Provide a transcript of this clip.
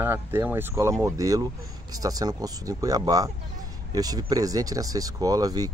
Até uma escola modelo que está sendo construída em Cuiabá. Eu estive presente nessa escola, vi.